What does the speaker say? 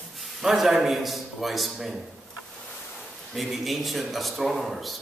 Magi means wise men. Maybe ancient astronomers.